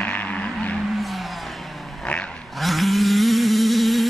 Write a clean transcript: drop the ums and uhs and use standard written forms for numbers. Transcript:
(no speech)